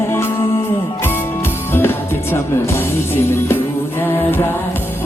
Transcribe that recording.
จะทำอะไรที่มันดูน่ารัก